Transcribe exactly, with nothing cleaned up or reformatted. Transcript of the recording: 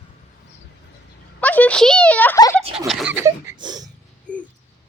มันคือขี้นะ